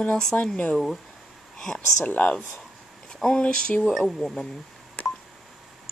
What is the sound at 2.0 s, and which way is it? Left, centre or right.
Speech, left.